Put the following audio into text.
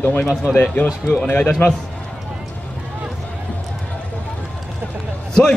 と思いますので、よろしくお願いいたします。さあ。